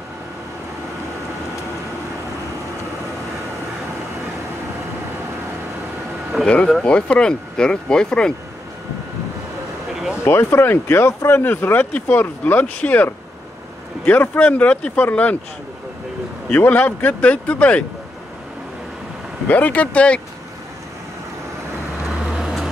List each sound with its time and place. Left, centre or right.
6.4 s speech: centre
10.2 s speech: left
16.5 s speech: left
19.5 s speech: left
22.3 s vehicle: centre